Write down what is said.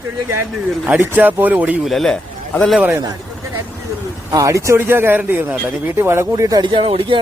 അടിച്ചാൽ പോലും ഒടിയൂല അല്ലേ? അതല്ലേ പറയുന്നത്? ആ, അടിച്ചൊടിച്ചാ ഗ്യാരണ്ടി തീർന്ന കേട്ടോ. ഇനി വീട്ടിൽ വഴക്കൂടിയിട്ട് അടിക്കാണോ ഒടിക്കുകയാണോ?